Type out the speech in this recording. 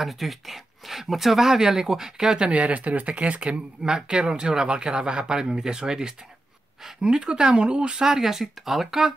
Nyt yhteen. Mutta se on vähän vielä niinku käytännön järjestelystä kesken. Mä kerron seuraavalla kerralla vähän paremmin, miten se on edistynyt. Nyt kun tää mun uusi sarja sitten alkaa,